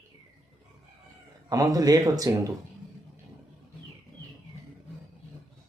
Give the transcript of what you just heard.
আমার কিন্তু লেট হচ্ছে কিন্তু।